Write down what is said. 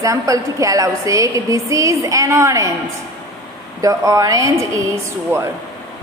એક્ઝામ્પલથી ખ્યાલ આવશે કે this is an orange, the orange is sour.